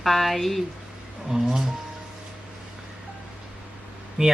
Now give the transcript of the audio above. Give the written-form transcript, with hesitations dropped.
ไป อ๋อ